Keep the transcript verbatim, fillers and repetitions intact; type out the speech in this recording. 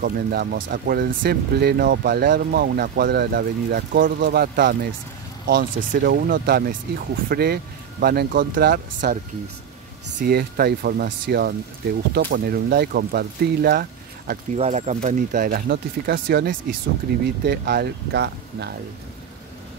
Recomendamos. Acuérdense, en pleno Palermo, a una cuadra de la avenida Córdoba, Tames once cero uno, Tames y Jufré, van a encontrar Sarkis. Si esta información te gustó, poner un like, compartila, activa la campanita de las notificaciones y suscríbete al canal.